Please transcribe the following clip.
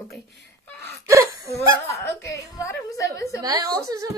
Oké. Oké, waarom zijn we zo... Wij ons is.